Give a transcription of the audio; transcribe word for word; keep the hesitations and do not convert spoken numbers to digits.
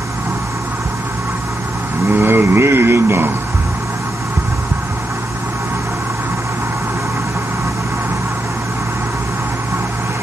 Yeah, that was really good dog.